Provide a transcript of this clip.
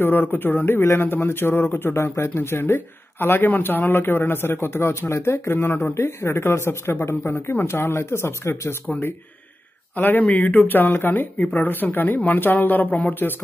చివరి వరకు చూడండి. వీలైనంత మంది చివరి వరకు చూడడానికి ప్రయత్నం చేయండి. అలాగే మన ఛానల్లోకి ఎవరైనా సరే కొత్తగా వచ్చినట్లయితే క్రింద ఉన్నటువంటి red colour subscribe button పైన మన ఛానల్ అయితే సబ్స్క్రైబ్ చేసుకోండి. అలాగే మీ యూట్యూబ్ ఛానల్ కానీ మీ ప్రొడక్షన్ కానీ మన ఛానల్ ద్వారా ప్రమోట్ చేసుకో.